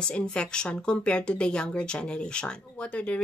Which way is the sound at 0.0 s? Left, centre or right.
Centre.